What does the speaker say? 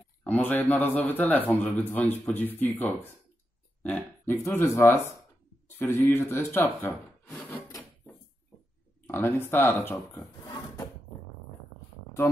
A może jednorazowy telefon, żeby dzwonić po dziwki i koks? Nie. Niektórzy z was twierdzili, że to jest czapka. Ale nie stara czapka. To